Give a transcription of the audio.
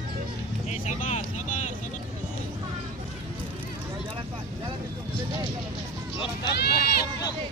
Sabar, sabar, sabar dulu. Jalan, Pak. Jalan itu. Jalan.